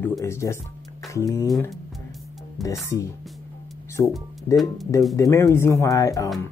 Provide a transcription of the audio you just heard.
Do is just clean the sea. So the main reason why